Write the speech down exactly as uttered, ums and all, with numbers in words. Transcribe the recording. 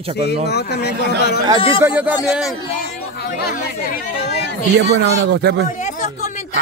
Sí, no, también con los varones. Aquí estoy yo también. Y es buena onda con usted, pues.